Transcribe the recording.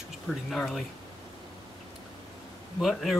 It's pretty gnarly. But there